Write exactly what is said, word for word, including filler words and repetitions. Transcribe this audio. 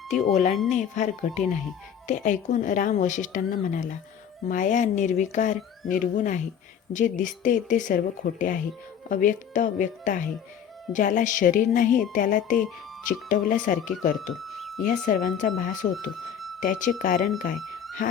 ती ओलांडणे फार कठीण आहे. ते ऐकून राम वशिष्ठांना म्हणाला, माया निर्विकार निर्गुण आहे. जे दिसते ते सर्व खोटे आहे. अव्यक्त व्यक्त आहे. ज्याला शरीर नाही त्याला ते चिकटवल्यासारखे करतो. या सर्वांचा भास होतो. त्याचे कारण काय? हा.